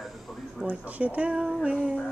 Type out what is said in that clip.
What you doing?